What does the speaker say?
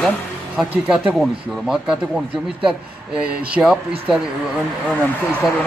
Hakikati konuşuyorum. Hakikati konuşuyorum. İster şey yap, ister önemse, ister.